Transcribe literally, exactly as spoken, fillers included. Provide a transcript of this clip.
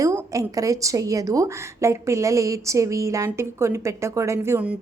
Encourage చెయ్యదు. Like పిల్లలు ఏడ్చేవి ఇలాంటివి కొన్ని పెట్టకూడనివి.